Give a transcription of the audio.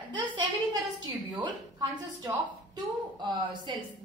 This seminiferous tubule consists of two cells.